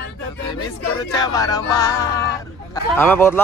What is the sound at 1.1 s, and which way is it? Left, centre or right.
Speech, centre.